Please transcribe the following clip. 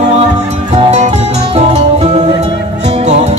Còn